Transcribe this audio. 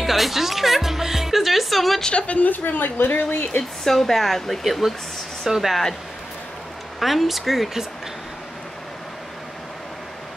God, I just tripped because there's so much stuff in this room. Like literally, it's so bad. Like it looks so bad. I'm screwed because.